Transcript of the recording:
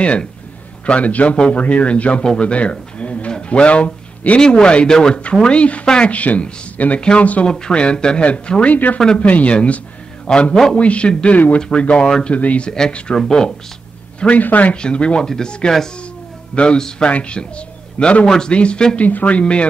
Trying to jump over here and jump over there. Amen. Well, anyway, there were three factions in the Council of Trent that had three different opinions on what we should do with regard to these extra books. Three factions. We want to discuss those factions. In other words, these 53 men